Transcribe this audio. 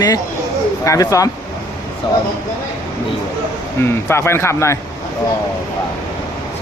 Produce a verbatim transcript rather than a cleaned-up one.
นี้การฟิตซ้อม ซ้อมดี อืมฝากแฟนคลับหน่อย ก็ฝาก